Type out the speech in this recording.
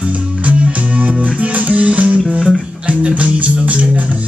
Like the breeze flows straight out of.